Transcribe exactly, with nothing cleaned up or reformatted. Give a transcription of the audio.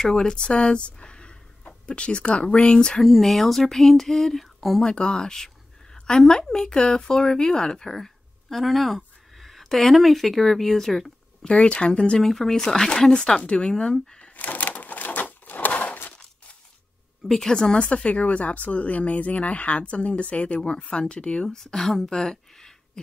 Sure what it says, but she's got rings. Her nails are painted. Oh my gosh. I might make a full review out of her. I don't know. The anime figure reviews are very time consuming for me, so I kind of stopped doing them. Because unless the figure was absolutely amazing and I had something to say, they weren't fun to do. Um, but